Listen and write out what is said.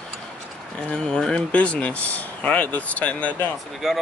And we're in business. Alright, let's tighten that down. So we got